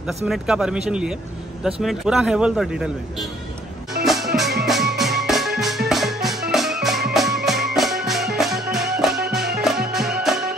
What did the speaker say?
10 minute का permission लिए, 10 minute पूरा है बोलता डिटेल में।